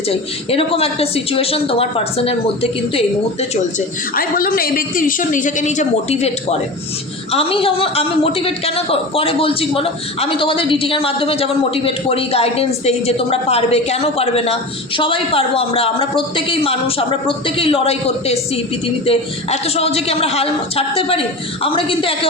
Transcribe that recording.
চাই, এরকম একটা সিচুয়েশন তোমার পার্সনের মধ্যে কিন্তু এই মুহূর্তে চলছে। আমি বললাম না, এই ব্যক্তি ভীষণ নিজেকে নিজে মোটিভেট করে। আমি মোটিভেট কেন করে বলছি বলো? আমি তোমাদের রিডিংয়ের মাধ্যমে যেমন মোটিভেট করি, গাইডেন্স দিই যে তোমরা পারবে, কেন পারবে না, সবাই পারবো আমরা, আমরা প্রত্যেকেই মানুষ, আমরা প্রত্যেকেই লড়াই করতে এসেছি এই পৃথিবীতে। এত সহজে কি আমরা হাল ছাড়তে পারি? আমরা কিন্তু একে